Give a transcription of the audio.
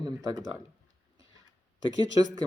Так далі. Такі чистки.